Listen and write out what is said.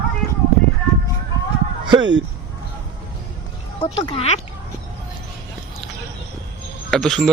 কত ঘাট। এত সুন্দর।